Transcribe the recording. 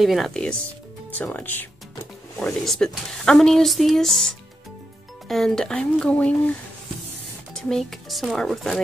Maybe not these so much, or these, but I'm gonna use these, and I'm going to make some art with them.